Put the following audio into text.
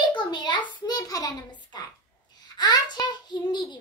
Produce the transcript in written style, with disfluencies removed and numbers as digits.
को मेरा स्नेह भरा नमस्कार। आज है हिंदी दिवस।